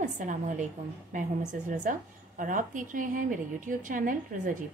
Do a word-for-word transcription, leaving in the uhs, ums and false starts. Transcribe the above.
अस्सलामुअलैकुम, मैं हूं मिसेस रज़ा और आप देख रहे हैं मेरे यूट्यूब चैनल रज़ा जी।